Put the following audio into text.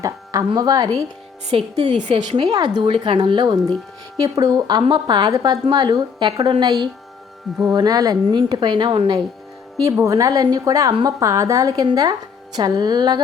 అమ్మవారి శక్తి విశేషమే ఆ ధూళి కణంలో ఉంది. ఇప్పుడు అమ్మ పాదపద్మాలు ఎక్కడున్నాయి? భువనాలన్నింటిపైన ఉన్నాయి. ఈ భువనాలన్నీ కూడా అమ్మ పాదాల కింద చల్లగా.